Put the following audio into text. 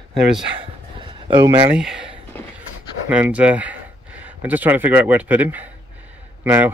There is O'Malley, and I'm just trying to figure out where to put him. Now,